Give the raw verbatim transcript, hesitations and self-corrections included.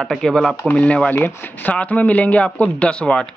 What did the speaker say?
Data cable आपको मिलने वाली है। साथ में मिलेंगे आपको दस वाट।